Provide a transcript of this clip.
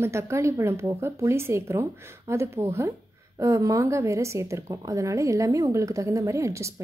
நம்ம தக்காளி பழம் போக புளி சேர்க்குறோம், அது போக மாங்காய் வேறு சேர்த்துருக்கோம். அதனால் எல்லாமே உங்களுக்கு தகுந்த மாதிரி அட்ஜஸ்ட்.